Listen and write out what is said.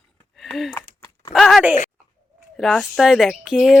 আরে রাস্তায় দেখ কে।